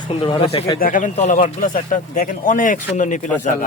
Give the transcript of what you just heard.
সুন্দরভাবে দেখাবেন তলাবাটগুলো চারটা দেখেন, অনেক সুন্দর নিপিলের জায়গা।